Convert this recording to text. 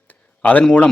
அதன் மூலம்.